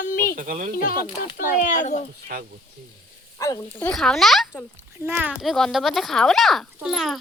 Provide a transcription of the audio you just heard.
বর্ষাকাল হলে তো শাক ভর্তি। তুমি খাও না? না। তুমি গন্ধপাতা খাও না? না।